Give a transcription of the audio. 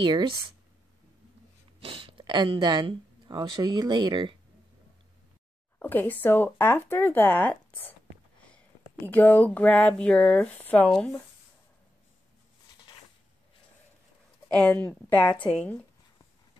Ears, and then I'll show you later. Okay, so after that, you go grab your foam and batting.